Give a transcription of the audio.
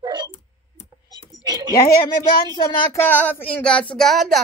You hear me, Branson? I cough in God's God.